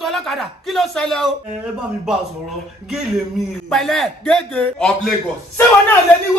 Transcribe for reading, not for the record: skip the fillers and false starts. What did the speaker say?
Ọlọ́kadà, kí ló ṣẹlẹ̀ o? Ẹ bá mi bá a sọ̀rọ̀, géèlè mi. Pẹ̀lẹ́ gègé. Of Lagos. Ṣé wọn náà lè ní?